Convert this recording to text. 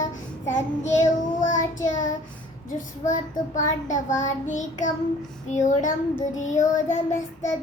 Sanjaya उवाच दृष्ट्वा तु पाण्डवानीकं व्यूढं दुर्योधनस्तदा।